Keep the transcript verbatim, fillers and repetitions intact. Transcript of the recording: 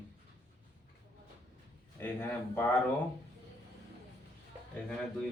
এখানে বারো, এখানে দুই।